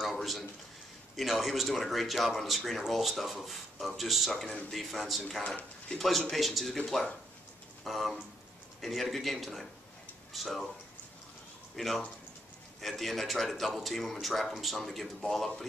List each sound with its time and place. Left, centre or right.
0.0 s a sound: centre
1.1 s speech: centre
7.8 s speech: centre
11.7 s speech: centre